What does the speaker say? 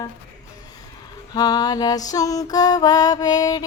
ಹಾಲ ಸುಂಕವ ಬೇಡಿ.